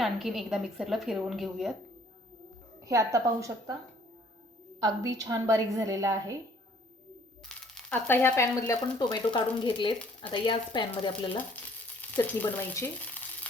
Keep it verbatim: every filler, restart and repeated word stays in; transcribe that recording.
आणखीन एकदा मिक्सरला फिरवून घेऊयात. हे आता पाहू शकता, अगदी छान बारीक झालेलं आहे. आता ह्या पॅनमधले आपण टोमॅटो काढून घेतलेत. आता याच पॅनमध्ये आपल्याला चटणी बनवायची.